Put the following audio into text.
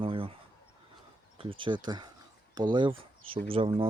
Включити полив, щоб вже в нас.